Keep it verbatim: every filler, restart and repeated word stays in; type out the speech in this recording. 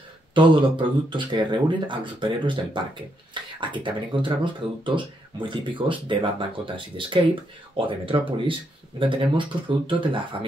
Todos los productos que reúnen a los superhéroes del parque. Aquí también encontramos productos muy típicos de Batman contra Cityscape o de Metrópolis, donde tenemos, pues, productos de la familia.